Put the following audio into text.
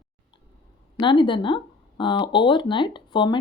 ನಾನಿದನ್ನು over night ferment.